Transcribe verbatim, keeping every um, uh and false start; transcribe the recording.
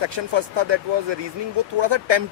Section first था, that was reasoning, वो थोड़ा सा।